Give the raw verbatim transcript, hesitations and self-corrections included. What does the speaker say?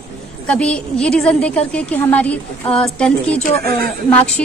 कभी ये रीज़न दे करके कि हमारी टेंथ की जो मार्कशीट।